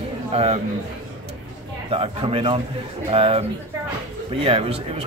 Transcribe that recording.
That I've come in on. But yeah, it was.